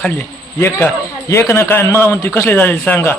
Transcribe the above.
खाल्ली एक का एक ना काय, मला म्हणते कसले झाले सांगा.